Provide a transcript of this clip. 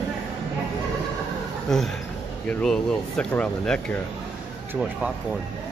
Get a little thick around the neck here. Too much popcorn.